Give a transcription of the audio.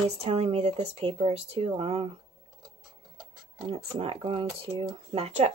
Is telling me that this paper is too long and it's not going to match up.